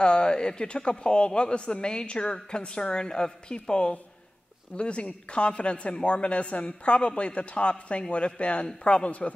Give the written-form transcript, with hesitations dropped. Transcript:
If you took a poll, what was the major concern of people losing confidence in Mormonism? Probably the top thing would have been problems with